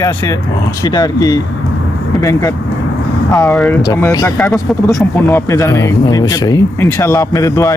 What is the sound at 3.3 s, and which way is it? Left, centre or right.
Speech, centre.